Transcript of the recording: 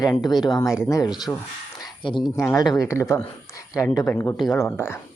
രണ്ടുപേരും ആ മരുന്ന് കഴിച്ചു. ഞങ്ങളുടെ വീട്ടിലിപ്പം 2 പെൺകുട്ടികളുണ്ട്.